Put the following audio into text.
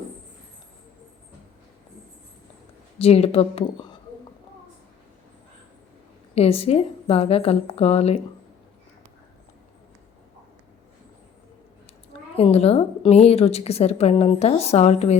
జీడిపప్పు వేసి బాగా కలుపుకోవాలి. ఇందులో మీ రుచికి సరిపడినంత సాల్ట్.